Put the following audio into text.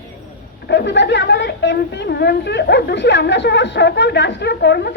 ফেসিবাদী আমলের এমপি, মন্ত্রী ও দোষী আমলাসহ সকল রাষ্ট্রীয় কর্মচারী।